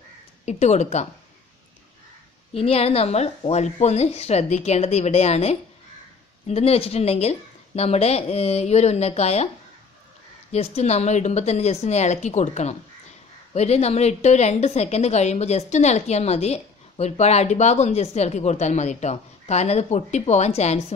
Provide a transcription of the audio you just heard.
ഇട്ട് കൊടുക്കാം. ഇനിയാണ് നമ്മൾ അല്പം ഒന്ന് ശ്രദ്ധിക്കേണ്ടത്. ഇവിടെയാണ് എന്തെന്ന് വെച്ചിട്ടുണ്ടെങ്കിൽ നമ്മുടെ ഈ ഒരു ഉന്നക്കായ ജസ്റ്റ് നമ്മൾ ഇടുമ്പോൾ തന്നെ ജസ്റ്റ് ഒന്ന് ഇളക്കി കൊടുക്കണം. നമ്മൾ ഇട്ട് ഒരു 2 സെക്കൻഡ് കഴിയുമ്പോൾ ജസ്റ്റ് ഒന്ന് ഇളക്കിയാൽ മതി. ഒരുപാട് അടിഭാഗം ഒന്ന് ജസ്റ്റ് ഇളക്കി കൊടുത്താൽ മതി കേട്ടോ. കാരണം അത് പൊട്ടിപ്പോവാൻ ചാൻസ്.